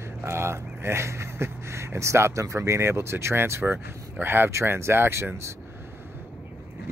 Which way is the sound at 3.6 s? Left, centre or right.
Right.